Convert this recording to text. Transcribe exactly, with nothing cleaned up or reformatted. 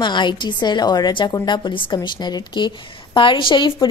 I T cell और Rachakonda police commissionerate के पहाड़ी शरीफ।